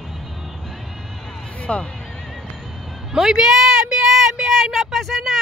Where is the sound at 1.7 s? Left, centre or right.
Left.